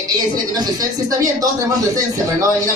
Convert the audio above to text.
Ella dice que tiene su esencia, está bien, todos tenemos su esencia, pero no va a venir a